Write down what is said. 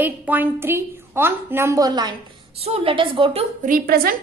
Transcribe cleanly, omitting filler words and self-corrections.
8.3 on number line. So let us go to represent.